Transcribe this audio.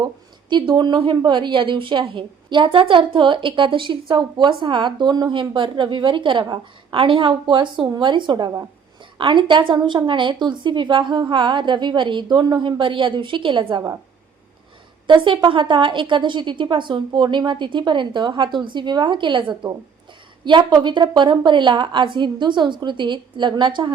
ती 2 नोव्हेंबर या दिवशी आहे. याचाच अर्थ एकादशीचा उपवास हा 2 नोव्हेंबर रविवारी करावा आणि हा उपवास सोमवारी सोडावा आणि त्याच अनुषंगाने तुलसी विवाह हा रविवारी 2 नोव्हेंबर या दिवशी केला जावा. तसे पाहता एकादशी तिथीपासून पौर्णिमा तिथीपर्यंत हा तुलसी विवाह केला जातो. या पवित्र परंपरेला आज हिंदू संस्कृतीत लग्नाच्या.